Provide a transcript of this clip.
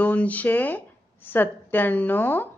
297.